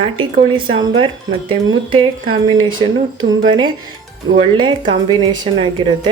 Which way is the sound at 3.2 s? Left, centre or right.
Right.